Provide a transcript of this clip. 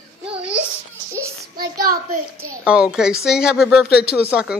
No, this is my dog birthday. Oh, okay, sing happy birthday to us so I can.